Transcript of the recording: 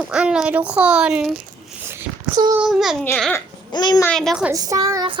ทุกอันเลยทุกคน คือแบบเนี้ยไม่ไม้เป็นคนสร้างนะคะ